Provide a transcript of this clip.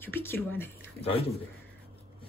指切るわね。大丈夫だよ。